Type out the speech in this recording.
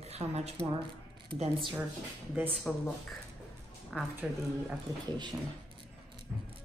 How much more denser this will look after the application.